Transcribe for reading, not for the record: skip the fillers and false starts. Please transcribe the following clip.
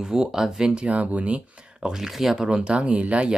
Nouveau à 21 abonnés. Alors je l'ai créé il n'y a pas longtemps et là il y a